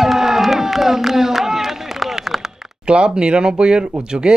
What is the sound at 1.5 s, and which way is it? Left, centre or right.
Run, centre.